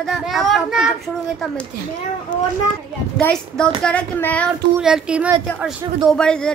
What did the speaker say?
अब जब छोड़ोगे तब मिलते हैं। गाइस दाऊद कह रहा है कि मैं और तू एक टीम में रहते हैं और अशरफ को दो बार।